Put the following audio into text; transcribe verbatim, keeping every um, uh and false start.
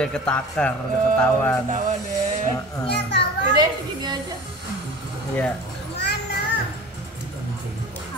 Ketakar, udah ketahuan. Ketahuan deh. Heeh. Udah segini aja. Iya. Mana?